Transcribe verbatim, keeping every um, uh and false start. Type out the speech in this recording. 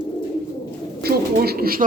Çok hoş kuşlar.